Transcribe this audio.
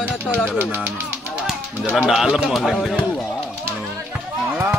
Jalan anu. Menjalan dalem wah. Oh.